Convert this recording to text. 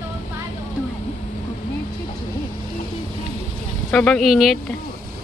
Sobrang init.